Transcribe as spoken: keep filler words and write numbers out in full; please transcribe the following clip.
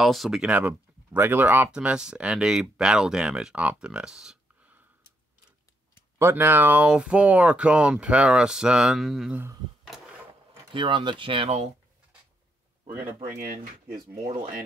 So we can have a regular Optimus and a battle damage Optimus. But now for comparison, here on the channel, we're gonna bring in his Mortal